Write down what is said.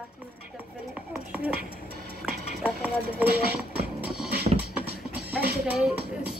Back with the video. Oh shoot. Back with another video. And today is